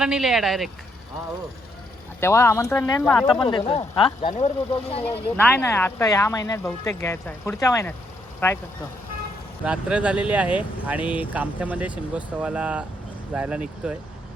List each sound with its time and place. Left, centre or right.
0.0 s speech: centre
2.2 s speech: centre
3.4 s speech: left
5.4 s speech: centre
9.6 s speech: centre